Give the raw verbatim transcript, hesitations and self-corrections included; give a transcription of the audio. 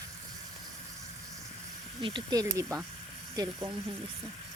একটু তেল দিবা, তেল কম হয়ে গেছে।